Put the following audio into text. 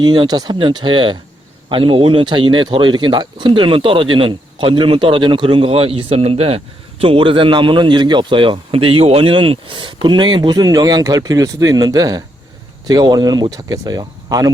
2년차, 3년차에 아니면 5년차 이내에 더러 이렇게 흔들면 떨어지는, 건들면 떨어지는 그런 거가 있었는데 좀 오래된 나무는 이런 게 없어요. 근데 이 원인은 분명히 무슨 영양 결핍일 수도 있는데 제가 원인을 못 찾겠어요. 아는